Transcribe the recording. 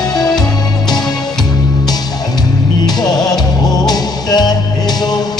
장미가 곱다 해도.